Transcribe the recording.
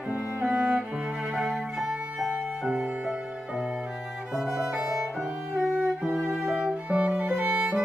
(no speech)